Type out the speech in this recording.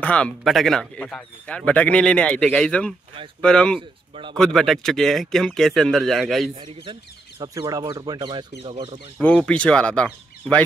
हाँ भटकना, भटकने लेने आए थे गाइस हम, पर हम खुद भटक चुके हैं कि हम कैसे अंदर जाएं गाइस। सबसे बड़ा वाटर पॉइंट हमारे स्कूल का वाटर पॉइंट वो पीछे वाला था भाई।